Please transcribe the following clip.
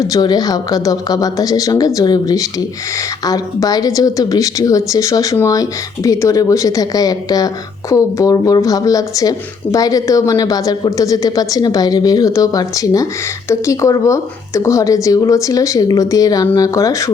জোরে হালকা দপকা বাতাসের সঙ্গে জোরে বৃষ্টি। আর বাইরে যেহেতু বৃষ্টি হচ্ছে, সবসময় ভিতরে বসে থাকায় একটা খুব বোর বোর ভাব লাগছে। বাইরে তো মানে বাজার করতে যেতে পারছি না, বাইরে বের হতেও পারছি না। তো কি করব, তো ঘরে যেগুলো ছিল সেগুলো দিয়ে রান্না করা শুরু।